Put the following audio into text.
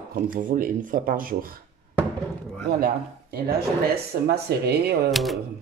Comme vous voulez, une fois par jour. Voilà. Et là, je laisse macérer.